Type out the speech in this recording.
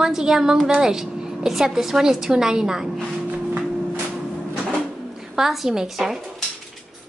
Ones you get at Hmong Village, except this one is $2.99. What else you make, sir?